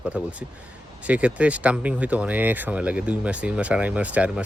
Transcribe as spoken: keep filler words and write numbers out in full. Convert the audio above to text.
কথা বলছি, সেক্ষেত্রে স্টাম্পিং হইতে অনেক সময় লাগে, দুই মাস, তিন মাস, আড়াই মাস, চার মাস।